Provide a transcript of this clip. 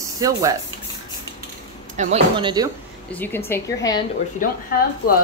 Still wet. And what you want to do is you can take your hand, or if you don't have gloves,